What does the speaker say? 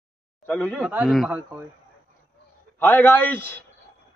चलो जी। बता दे बाहर कोई। Hi guys.